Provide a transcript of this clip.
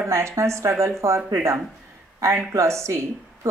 National struggle for freedom, and clause C, to.